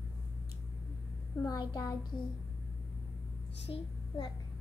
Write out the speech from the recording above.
My doggy. See? Look.